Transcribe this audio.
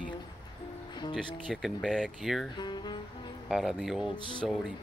Just kicking back here out on the old Sodee